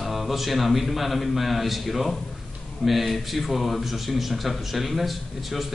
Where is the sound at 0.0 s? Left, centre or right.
Centre.